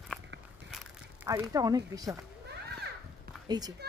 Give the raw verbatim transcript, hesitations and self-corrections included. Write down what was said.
আর এটা অনেক বিশাল। এই যে।